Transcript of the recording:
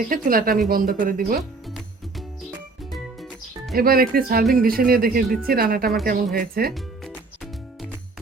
রেখে চুলাটা আমি বন্ধ করে দিব। এবার একটি সার্ভিং ডিশে নিয়ে দেখে দিচ্ছি রান্নাটা আমার কেমন হয়েছে।